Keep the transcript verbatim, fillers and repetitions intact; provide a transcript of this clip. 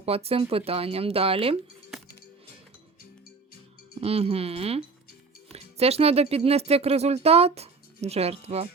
По цим питанням. Далі. Угу. Це ж треба піднести як результат. Жертва.